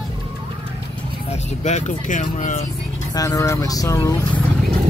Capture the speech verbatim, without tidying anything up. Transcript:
That's the backup camera, panoramic sunroof.